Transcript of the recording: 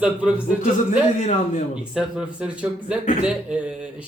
İktisat profesörü çok Bu kızın ne güzel. dediğini anlayamadım. İktisat profesörü çok güzel. Bir de.